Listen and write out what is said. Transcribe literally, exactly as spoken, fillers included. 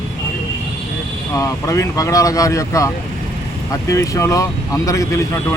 ఆ, ప్రవీణ్ పగడాల గారి యొక్క హత్య విషయంలో అందరికీ తెలిసినటువంటి.